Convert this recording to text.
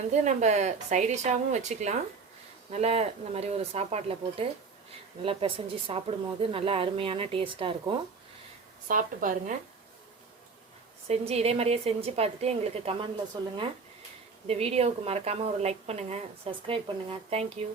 வந்து நம்ம சைடிஷாகவும் வச்சுக்கலாம். நல்லா இந்த மாதிரி ஒரு சாப்பாட்டில் போட்டு நல்லா பிசைஞ்சு சாப்பிடும்போது நல்லா அருமையான டேஸ்ட்டாக இருக்கும். சாப்பிட்டு பாருங்கள். செஞ்சு இதே மாதிரியே செஞ்சு பார்த்துட்டு எங்களுக்கு கமெண்டில் சொல்லுங்கள். இந்த வீடியோவுக்கு மறக்காமல் ஒரு லைக் பண்ணுங்கள், சப்ஸ்கிரைப் பண்ணுங்கள். Thank you.